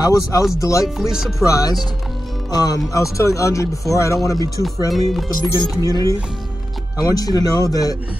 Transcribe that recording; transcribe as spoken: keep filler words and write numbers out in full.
I was I was delightfully surprised. Um, I was telling Andre before, I don't want to be too friendly with the vegan community. I want you to know that.